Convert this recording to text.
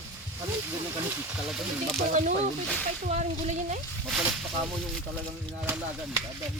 Ano, ganyan kanipis talaga yun. Pwede ito, ano, Mabalat pa yun. pwede pa ito arang gulayin eh. Mabalat pa kamo yung talagang inalalaga nila dahil.